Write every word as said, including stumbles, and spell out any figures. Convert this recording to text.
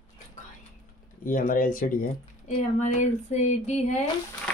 ये हमारा L C D है। ये हमारे L C D है।